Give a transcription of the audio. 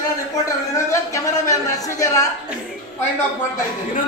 Reporter Vinod, cameraman Sridhara wind up ಮಾಡ್ತಾ ಇದ್ದೇನೆ.